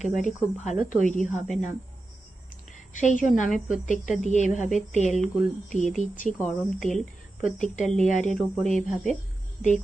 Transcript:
একেবারে খুব ভালো তৈরি হবে না। সেই জন্য আমি প্রত্যেকটা দিয়ে এভাবে তেলগুলো দিয়ে দিচ্ছি, গরম তেল প্রত্যেকটা লেয়ারের ওপরে এভাবে। দেখুন।